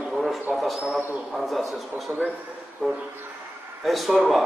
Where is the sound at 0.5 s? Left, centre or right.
Centre.